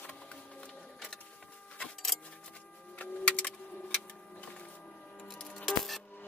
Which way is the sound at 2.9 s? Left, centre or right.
Left.